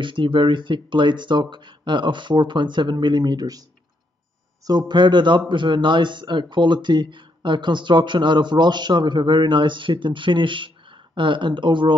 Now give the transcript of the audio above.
The very thick blade stock of 4.7 millimeters. So pair that up with a nice quality construction out of Russia with a very nice fit and finish and overall.